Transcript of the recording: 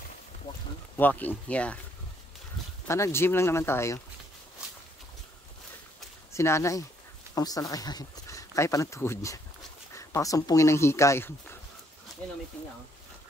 Walking? Walking, yeah. Parang gym lang naman tayo. Si nanay, kamusta na kaya yun? Kaya pa ng tuhod niya. Pakasumpungin ng hika yun. Yan o, may pinya oh.